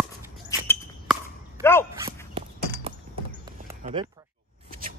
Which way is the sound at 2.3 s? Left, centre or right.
Centre.